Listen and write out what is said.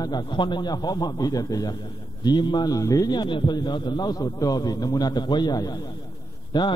က9ညဟောမှပြီးတဲ့တရားဒီမှာ4ညနဲ့ဖြစ်တော့ဒီလောက်ဆိုတော့ပြီနမူနာတပွဲရရဒါ။